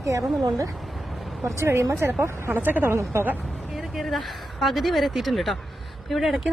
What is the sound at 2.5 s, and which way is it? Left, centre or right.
Speech, right.